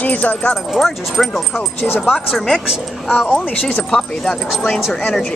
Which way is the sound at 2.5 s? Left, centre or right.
Centre.